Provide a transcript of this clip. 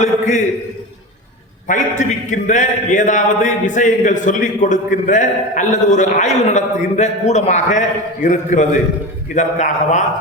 பயிற்றுவிக்கின்ற ஏதாவது விஷயங்கள் சொல்லிக் கொடுக்கின்ற அல்லது ஒரு ஆய்வு நடத்துகின்ற கூடமாக இருக்கிறது. இதற்காகவா?